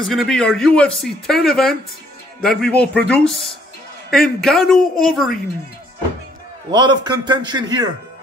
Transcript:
Is going to be our UFC 10 event that we will produce. Ngannou Overeem. A lot of contention here.